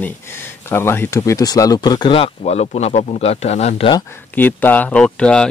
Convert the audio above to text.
Karena hidup itu selalu bergerak, walaupun apapun keadaan Anda, kita roda.